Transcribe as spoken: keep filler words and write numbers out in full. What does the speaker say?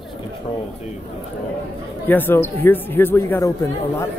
Control too. Control. Yeah, so here's here's what you got open. A lot.